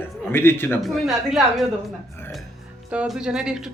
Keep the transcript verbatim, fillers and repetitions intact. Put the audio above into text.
আমি দিচ্ছি না। তুমি না দিলে আমিও দেবো না। হ্যাঁ। তো দুজনেরই একটু।